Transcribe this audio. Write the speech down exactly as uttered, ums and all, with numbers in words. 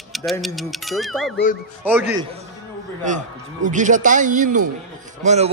dez minutos. Você tá doido. Ó o Gui. O Gui já tá indo. Mano, eu vou